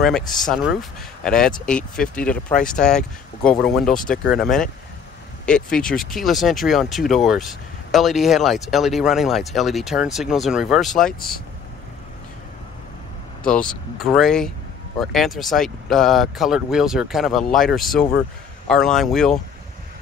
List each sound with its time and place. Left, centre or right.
0.0 s speech: centre
11.1 s speech: left
13.4 s speech: centre